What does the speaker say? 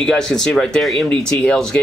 You guys can see right there, MDT Hell's Gate.